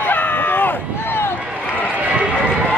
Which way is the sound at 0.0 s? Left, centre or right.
Left.